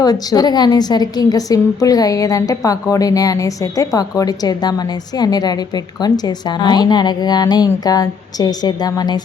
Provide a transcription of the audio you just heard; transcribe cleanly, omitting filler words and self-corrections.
వచ్చు. అనేసరికి ఇంకా సింపుల్గా అయ్యేదంటే పకోడీనే అనేసి అయితే పకోడీ చేద్దాం అనేసి అన్ని రెడీ పెట్టుకొని చేశాను. ఆయన అడగగానే ఇంకా చేసేద్దాం అనేసి.